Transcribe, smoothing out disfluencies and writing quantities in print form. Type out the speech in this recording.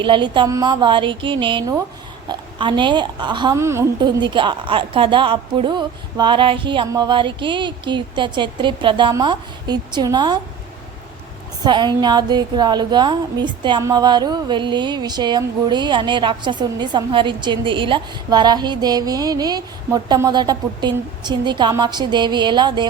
లలితమ్మ వారికి నేను అనే అహం ఉంటుంది కదా. అప్పుడు వారాహి అమ్మవారికి కీర్తిచక్ర ప్రథమ ఇచ్చున సైన్యాధికురాలుగా ఇస్తే అమ్మవారు వెళ్ళి విషయం గుడి అనే రాక్షసుని సంహరించింది. ఇలా వారాహి దేవిని మొట్టమొదట పుట్టించింది కామాక్షి దేవి. ఎలా?